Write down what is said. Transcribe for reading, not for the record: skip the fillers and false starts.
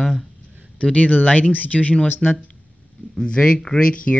Today the lighting situation was not very great here.